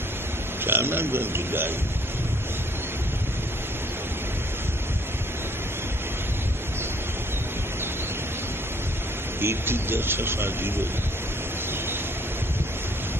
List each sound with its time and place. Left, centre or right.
0.7 s speech: right
9.4 s speech: right